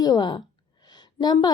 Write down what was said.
দেওয়া। নাম্বার।